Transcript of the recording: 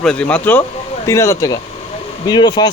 মাত্র 3000 টাকা। ভিডিওটা ফার্স্ট।